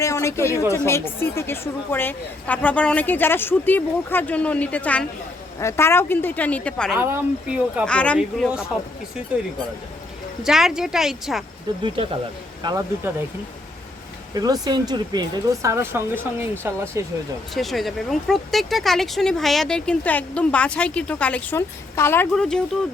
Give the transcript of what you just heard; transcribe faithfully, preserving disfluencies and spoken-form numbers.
তৈরি অনেকেই হচ্ছে করা সম্ভব। মেক্সি থেকে শুরু করে, তারপর আবার অনেকে যারা সুতি বোরখার জন্য নিতে চান, আহ, তারাও কিন্তু এটা নিতে পারেন। আরাম প্রিয় কাপড়, এগুলো আরামপ্রিয় কাপড়। সব কিছুই তৈরি করা যায়। যার যেটা ইচ্ছা। এটা দুইটা কালার, কালার দুইটা দেখেন। এগুলো সেঞ্চুরি প্রিন্ট, এগুলো সারার সঙ্গে সঙ্গে ইনশাল্লাহ শেষ হয়ে যাবে। শেষ হয়ে যাবে। এবং প্রত্যেকটা কালেকশনই ভাইয়াদের কিন্তু একদম বাছাইকৃত কালেকশন। কালারগুলো যেহেতু।